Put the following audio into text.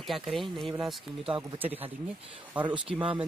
क्या करें, नहीं बना सकेंगे तो आपको बच्चा दिखा देंगे। और उसकी माँ।